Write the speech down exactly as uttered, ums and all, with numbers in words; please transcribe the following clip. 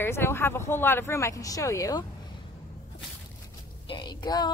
I don't have a whole lot of room I can show you. There you go.